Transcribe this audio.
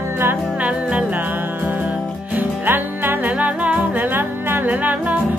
La la la la. La la la la la la la la la la.